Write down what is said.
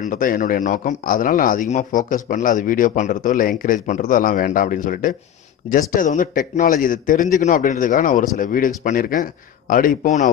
என்னுடைய நோக்கம். அதனால் நான் அதிகமாக ஃபோக்கஸ் பண்ணல. அது வீடியோ பண்ணுறதோ இல்லை என்கரேஜ் பண்ணுறதோ அதெல்லாம் வேண்டாம் அப்படின்னு சொல்லிட்டு ஜஸ்ட் அது வந்து டெக்னாலஜி இதை தெரிஞ்சுக்கணும் அப்படின்றதுக்காக நான் ஒரு சில வீடியோஸ் பண்ணியிருக்கேன். அப்படி இப்போ நான்.